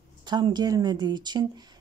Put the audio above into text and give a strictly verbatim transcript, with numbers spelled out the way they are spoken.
Tam gelmediği için.